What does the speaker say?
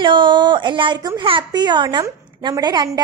Hello, എല്ലാവർക്കും happy Onam. നമ്മുടെ